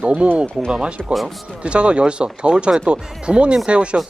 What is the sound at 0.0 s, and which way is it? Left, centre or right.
Speech, right.